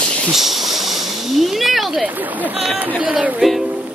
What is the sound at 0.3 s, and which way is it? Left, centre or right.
Speech, centre.